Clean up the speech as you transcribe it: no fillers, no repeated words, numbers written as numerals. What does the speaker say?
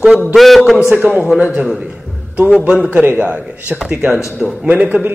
को 2 कम से कम होना जरूरी है, तो वो बंद करेगा आगे शक्ति के अंश 2। मैंने कभी।